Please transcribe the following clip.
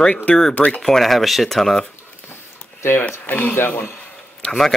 Breakthrough or Breakpoint I have a shit ton of. Damn it, I need that one. I'm not gonna.